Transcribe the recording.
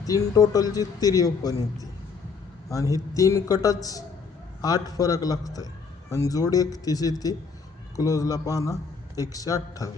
तीन टोटलची तिरी ओपन येते आणि ही तीन कटच 8 फरक लागतंय आणि जोड 31 येते. क्लोजला पाना 128.